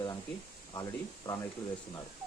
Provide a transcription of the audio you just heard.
దానికి ఆల్రెడీ ప్రణాళికలు వేస్తున్నారు.